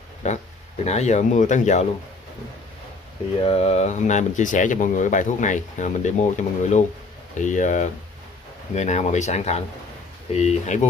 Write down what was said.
Đó, từ nãy giờ mưa tới giờ luôn. Thì hôm nay mình chia sẻ cho mọi người cái bài thuốc này, mình demo cho mọi người luôn. Thì người nào mà bị sạn thận thì hãy vô.